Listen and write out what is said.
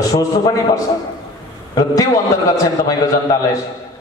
सोच्नु पनि पर्छ। र त्यो अन्तर्गत चाहिँ तपाईँको जनतालाई।